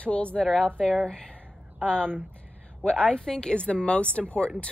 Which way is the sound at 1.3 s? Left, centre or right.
Right.